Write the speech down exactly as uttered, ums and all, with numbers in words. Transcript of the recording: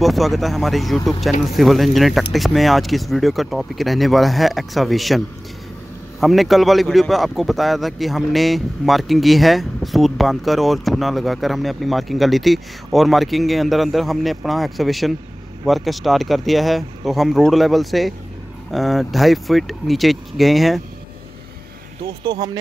बहुत स्वागत है हमारे YouTube channel civil engineering tactics में। आज की इस वीडियो का टॉपिक रहने वाला है एक्सकावेशन। हमने कल वाली वीडियो पर आपको बताया था कि हमने मार्किंग की है, सूत बांधकर और चूना लगाकर हमने अपनी मार्किंग कर ली थी और मार्किंग के अंदर अंदर हमने अपना excavation work start कर दिया है। तो हम रोड लेवल से ढाई फीट नीचे गए हैं। दोस्तों हमने।